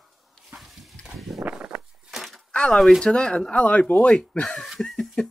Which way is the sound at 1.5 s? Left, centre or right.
Right.